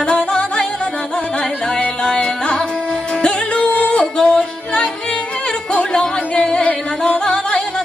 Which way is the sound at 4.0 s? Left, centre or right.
Centre.